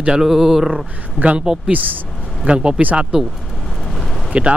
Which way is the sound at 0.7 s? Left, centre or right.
Right.